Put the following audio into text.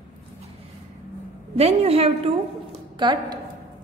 Then you have to cut.